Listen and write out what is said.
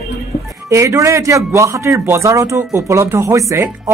এইদৰে এতিয়া গুৱাহাটীৰ বজাৰতো উপলব্ধ হৈছে।